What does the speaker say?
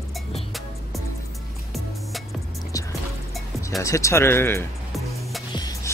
자, 제가 세차를